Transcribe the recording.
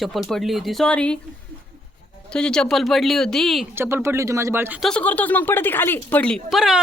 चप्पल पडली होती, सॉरी. तुझी चप्पल पडली होती, चप्पल पडली होती माझ्या बाळ. तसं करतोस मग पडती खाली, पडली परत.